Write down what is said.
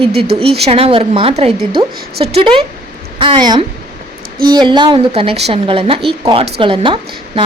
ಇದ್ದಿದ್ದು, ಈ ಕ್ಷಣವರೆಗೆ ಮಾತ್ರ ಇದ್ದಿದ್ದು. So today I am ಈ ಎಲ್ಲ ಒಂದು ಕನೆಕ್ಷನ್ಗಳನ್ನು, ಈ ಕಾರ್ಡ್ಸ್ಗಳನ್ನು.